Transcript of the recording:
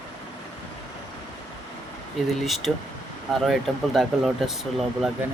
ఇది list 60 temple దాకా lotus లోపల కానీ.